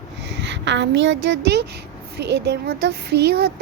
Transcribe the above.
আমিও যদি এদের মতো ফ্রি হতাম।